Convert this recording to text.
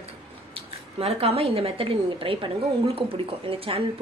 மறக்காமல் இந்த மெத்தடில் நீங்கள் ட்ரை பண்ணுங்கள், உங்களுக்கும் பிடிக்கும். எங்கள் சேனல்.